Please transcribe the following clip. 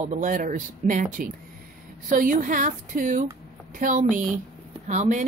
The letters matching. So you have to tell me how many.